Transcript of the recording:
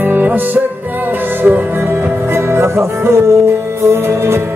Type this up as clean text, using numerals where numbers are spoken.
Να σε χάσω, να χαθώ.